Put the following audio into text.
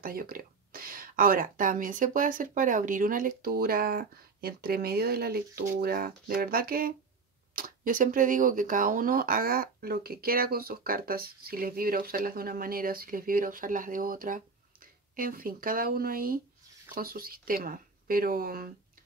Yo creo. Ahora, también se puede hacer para abrir una lectura, entre medio de la lectura. De verdad que yo siempre digo que cada uno haga lo que quiera con sus cartas. Si les vibra usarlas de una manera, si les vibra usarlas de otra. En fin, cada uno ahí con su sistema. Pero